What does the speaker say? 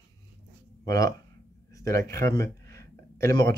Voilà, c'était la crème Elmor.